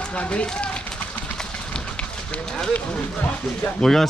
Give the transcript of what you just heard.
We got